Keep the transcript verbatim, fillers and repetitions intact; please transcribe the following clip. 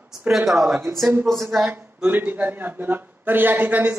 Spray करावा लागेल. Same process आहे दोन्ही ठिकाणी आपल्याला. तर या ठिकाणी.